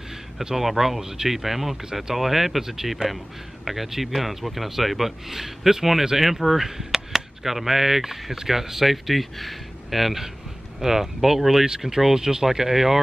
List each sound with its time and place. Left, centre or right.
0.4 s a man's voice: centre